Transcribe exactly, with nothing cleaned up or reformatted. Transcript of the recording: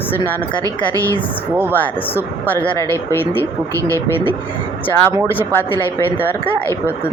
చూస్తున్నాను curry curry is over. సూపర్గా ready అయిపోయింది, కుకింగ్ అయిపోయింది. ఆ మూడు చపాతీలు అయిపోయేంత వరకు అయిపోతుంది.